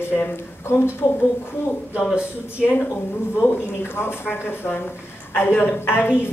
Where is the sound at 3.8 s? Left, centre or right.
Left.